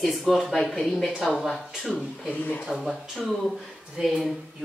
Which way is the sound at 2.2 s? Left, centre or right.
Left.